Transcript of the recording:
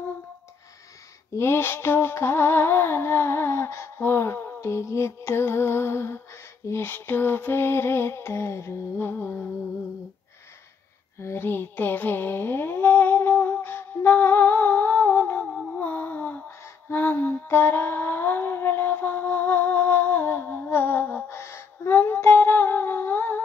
ಎಷ್ಟು ಕಾಲ ಒಟ್ಟಿಗಿದ್ದು ಎಷ್ಟು ಬೆರೆತರು ಅರಿತೆವೇನು ನಾವು ನಮ್ಮ ಅಂತರಾಳವ, ಅಂತರಾಳವ.